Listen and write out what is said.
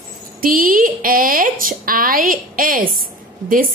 THIS. This.